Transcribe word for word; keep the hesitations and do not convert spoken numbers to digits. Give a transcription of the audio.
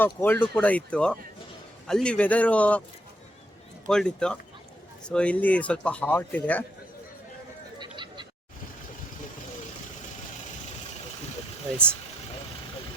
Cold ಕೂಡ ಇತ್ತು ಅಲ್ಲಿ, ವೆದರು ಕೋಲ್ಡ್ ಇತ್ತು. ಸೊ ಇಲ್ಲಿ ಸ್ವಲ್ಪ ಹಾಟ್ ಇದೆ. ನೈಸ್.